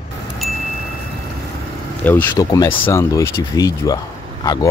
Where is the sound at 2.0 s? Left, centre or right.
Centre.